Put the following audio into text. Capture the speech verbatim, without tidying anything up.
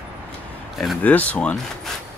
And this one